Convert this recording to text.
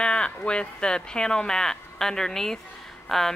Mat with the panel mat underneath.